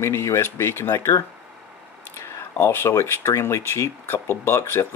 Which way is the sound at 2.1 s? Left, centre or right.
Left.